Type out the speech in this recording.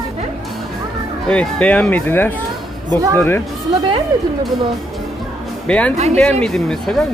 Evet, beğenmediler botları. Sıla, beğenmedin mi bunu? Beğendin mi, beğenmedin mi? Söyler.